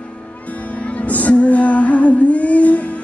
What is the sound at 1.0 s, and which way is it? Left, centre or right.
Music, left.